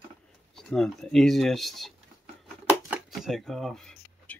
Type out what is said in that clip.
It's not the easiest to take off. But you